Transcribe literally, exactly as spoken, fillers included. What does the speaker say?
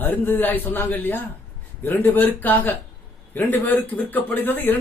அருந்ததிராய் சொன்னாங்க இல்லையா, இரண்டு பேருக்காக, இரண்டு பேருக்கு விற்கப்படுகிறது. இரண்டு.